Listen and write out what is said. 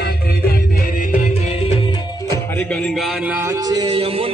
अरे गंगा नाचे यमुना।